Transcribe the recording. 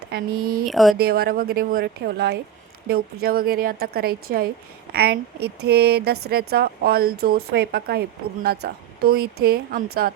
आणि देवारा वगैरे वर ठेवला आहे. देवपूजा वगैरे आता करायची आहे. अँड इथे दसऱ्याचा ऑल जो स्वयंपाक आहे पूर्णाचा, तो इथे आमचा.